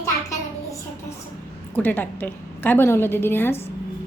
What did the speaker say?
टाका लागली स्वतःच. कुठे टाकते? काय बनवलं दीदीने आज?